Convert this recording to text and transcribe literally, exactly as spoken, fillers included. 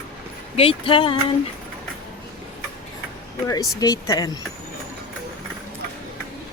Gate ten. Where is gate ten?